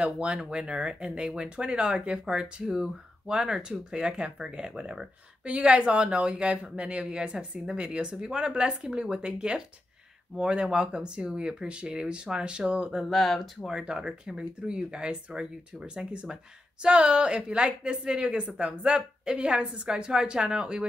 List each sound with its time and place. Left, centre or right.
0.0 s speech: right
13.1 s speech: centre
13.7 s speech: centre